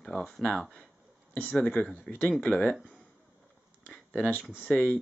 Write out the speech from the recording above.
Off. Now, this is where the glue comes from. If you didn't glue it, then as you can see,